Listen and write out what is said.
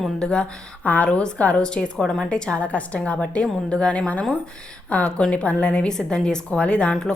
ముందుగా ఆ రోజుకి ఆ రోజు చేసుకోవడం అంటే చాలా కష్టం కాబట్టి ముందుగానే మనము కొన్ని పనులు అనేవి సిద్ధం చేసుకోవాలి. దాంట్లో.